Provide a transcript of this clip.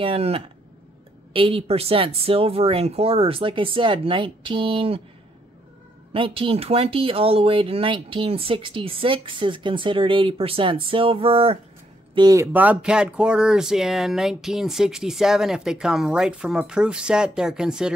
80% silver in quarters. Like I said, 1920 all the way to 1966 is considered 80% silver. The Bobkat quarters in 1967, if they come right from a proof set, they're considered